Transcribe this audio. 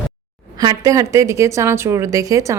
হাঁটতে হাঁটতে এদিকে চানাচুর দেখে।